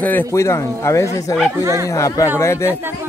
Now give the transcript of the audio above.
Se descuidan, a veces se descuidan, hija, pero acuérdate.